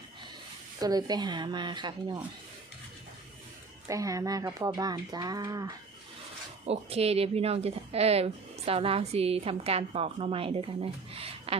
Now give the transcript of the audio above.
ก็เลยไปหามาค่ะพี่น้อง ไปหามากับพ่อบ้านจ้า โอเค เดี๋ยวพี่น้องจะสาวลาวสิทำการปอกหน่อไม้ด้วยกันนะ